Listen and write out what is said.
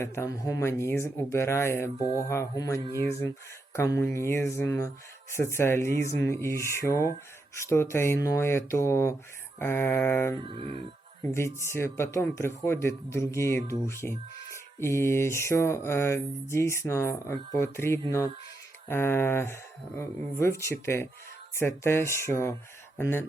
Там гуманизм, убирая Бога, гуманизм, коммунизм, социализм и еще что-то иное, то ведь потом приходят другие духи. І що дійсно потрібно вивчити, це те, що не